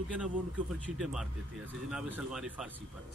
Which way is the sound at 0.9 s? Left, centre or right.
Centre.